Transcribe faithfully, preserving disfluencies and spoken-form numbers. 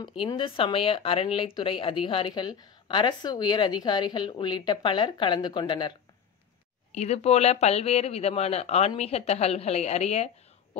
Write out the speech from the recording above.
இந்து சமய அறநிலைத்துறை அதிகாரிகள், அரசு உயர் அதிகாரிகள் உள்ளிட்ட பலர் கலந்து கொண்டனர். இதுபோல பல்வேறு விதமான ஆன்மீக தகவல்களை அறிய.